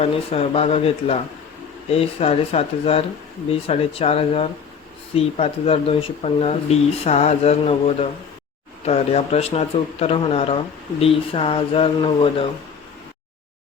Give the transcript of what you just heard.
सहभाग घेतला? ए 7500, बी 4500, C 5250, D 6090. तर या प्रश्नाचं उत्तर होणार डी 6090.